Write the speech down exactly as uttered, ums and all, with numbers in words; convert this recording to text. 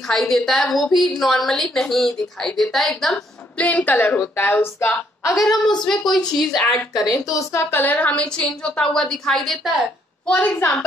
दिखाई देता है, वो भी नॉर्मली नहीं दिखाई देता है, एकदम प्लेन कलर होता है उसका। अगर हम उसमें कोई चीज ऐड करें तो उसका कलर हमें चेंज होता हुआ दिखाई देता है। For example.